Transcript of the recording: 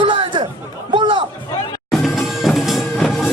몰라 이제 몰라.